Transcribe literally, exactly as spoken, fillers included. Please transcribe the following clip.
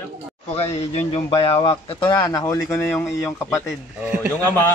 Po kay Junjun Bayawak. Ito na, nahuli ko na yung iyong kapatid. Oh, yung ama.